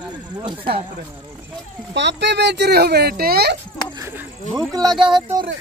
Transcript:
पापे बेच रहे हो बेटे, भूख लगा है तो।